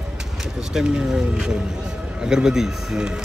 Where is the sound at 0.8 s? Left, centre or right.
Centre.